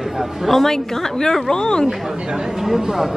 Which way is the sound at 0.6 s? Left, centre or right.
Centre.